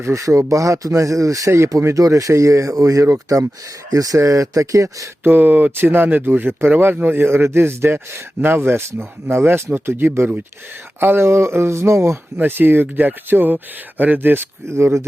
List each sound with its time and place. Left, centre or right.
0.0 s speech: right
4.2 s speech: right
5.2 s speech: right
12.4 s speech: right
14.7 s speech: right